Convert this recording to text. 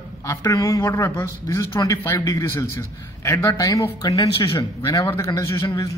After removing water vapors, this is 25 degrees Celsius. At the time of condensation, whenever the condensation will